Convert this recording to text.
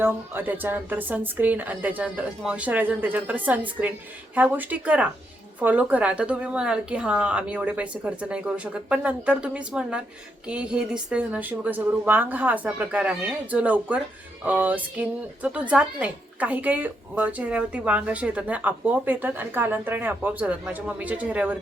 त्याच्यानंतर सनस्क्रीन आणि त्याच्यानंतर मॉइश्चरायझर, त्याच्यानंतर सनस्क्रीन, ह्या गोष्टी करा, फॉलो करा. आता तुम्ही म्हणाल की हां, आम्ही एवढे पैसे खर्च नाही करू शकत, पण नंतर तुम्हीच म्हणणार की हे दिसतंय धनश्री, मग कसं करू? वांग हा असा प्रकार आहे जो लवकर स्किनचा तो जात नाही. काही काही चेहऱ्यावरती वांग असे येतात ना, आपोआप येतात आणि कालांतराने आपोआप जातात. माझ्या मम्मीच्या चेहऱ्यावरती.